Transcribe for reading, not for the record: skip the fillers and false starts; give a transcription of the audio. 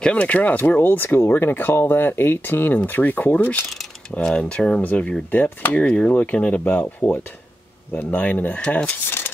Coming across, we're old school. We're going to call that 18 3/4. In terms of your depth here, you're looking at about what? About 9.5.